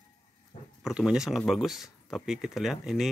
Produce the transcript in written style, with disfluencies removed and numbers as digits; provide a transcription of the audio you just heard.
Pertumbuhannya sangat bagus, tapi kita lihat ini